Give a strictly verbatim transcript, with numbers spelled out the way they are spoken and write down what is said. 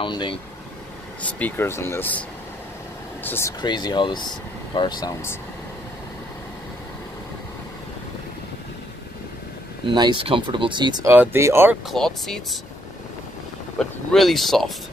Sounding speakers in this. It's just crazy how this car sounds. Nice, comfortable seats. Uh, they are cloth seats, but really soft.